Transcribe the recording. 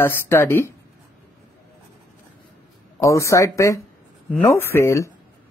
Study और उस side पे नो फेल।